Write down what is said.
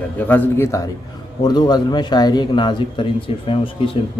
गज़ल की तारीफ़। उर्दू गज़ल में शायरी एक नाजुक तरीन सिर्फ है। उसकी सिर्फ।